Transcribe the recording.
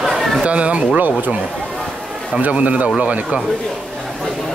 일단은 한번 올라가 보죠 뭐. 남자분들은 다 올라가니까.